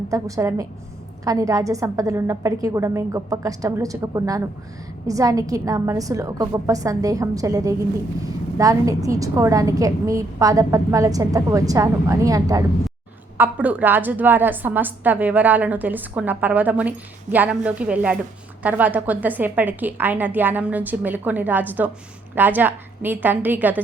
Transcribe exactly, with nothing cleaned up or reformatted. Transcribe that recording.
అంతా కుశలమే. కానీ రాజ్య సంపదలున్నప్పటికీ కూడా మేము గొప్ప కష్టంలో చిక్కుకున్నాను. నిజానికి నా మనసులో ఒక గొప్ప సందేహం చెలరేగింది. దానిని తీర్చుకోవడానికే మీ పాదపద్మాల చెంతకు వచ్చాను అని అంటాడు. అప్పుడు రాజు ద్వారా సమస్త వివరాలను తెలుసుకున్న పర్వతముని ధ్యానంలోకి వెళ్ళాడు. తర్వాత కొంతసేపటికి ఆయన ధ్యానం నుంచి మేలుకొని రాజుతో, రాజా, నీ తండ్రి గత.